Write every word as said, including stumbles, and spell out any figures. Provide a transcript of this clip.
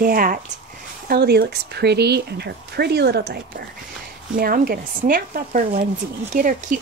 That. Elodie looks pretty in her pretty little diaper. Now I'm gonna snap up her onesie and get her cute.